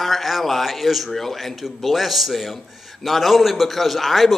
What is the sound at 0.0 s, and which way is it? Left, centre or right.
A man's voice, centre.